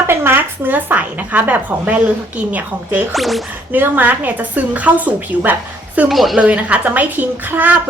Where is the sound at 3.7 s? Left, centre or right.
Right.